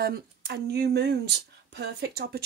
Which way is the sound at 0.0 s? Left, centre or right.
Right.